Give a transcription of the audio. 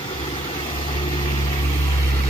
(no speech)